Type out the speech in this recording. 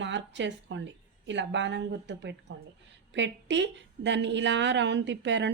Mark చేసుకోండి. ఇలా బాణం గుర్తు పెట్టుకోండి. పెట్టి దాన్ని ఇలా రౌండ్ తిప్పారంటే.